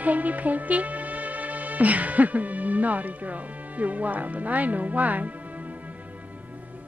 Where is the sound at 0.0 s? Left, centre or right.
Right.